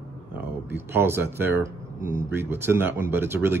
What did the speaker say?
I'll pause that there and read what's in that one, but it's a really